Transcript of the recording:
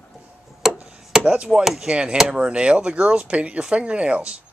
That's why you can't hammer a nail. The girls painted your fingernails.